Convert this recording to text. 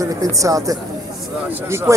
Ne pensate di questo?